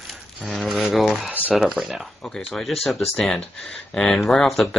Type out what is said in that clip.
And we're gonna go set up right now. Okay, so I just set up the stand, and right off the